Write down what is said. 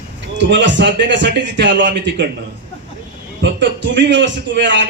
तुम्हाला साथ देण्यासाठीच इथे आलो आम्ही तिकडनं. फक्त तुम्ही व्यवस्थित उभे राहा.